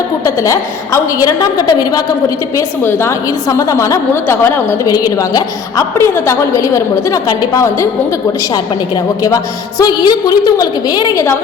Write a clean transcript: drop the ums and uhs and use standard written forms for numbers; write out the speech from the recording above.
கூட்டத்தில் அவங்க இரண்டாம் கட்ட விரிவாக்கம் குறித்து பேசும்போது தான் இது சம்மந்தமான முழு தகவலை அவங்க வந்து வெளியிடுவாங்க. அப்படி அந்த தகவல் வெளிவரும் பொழுது நான் கண்டிப்பாக வந்து உங்கள் கூட ஷேர் பண்ணிக்கிறேன். ஓகேவா? ஸோ இது குறித்து உங்களுக்கு வேறு ஏதாவது